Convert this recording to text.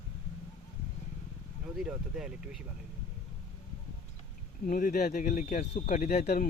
নদীটা তো দেখালে একটু বেশি ভালো হইলো। নদী দেখাইতে গেলে কি আর চুপকাটি দেয় তার?